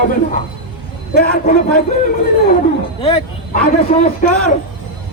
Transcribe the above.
হবে না, আর কোনো ফাইজলামি মানে নেওয়া হবে না। আগে সংস্কার।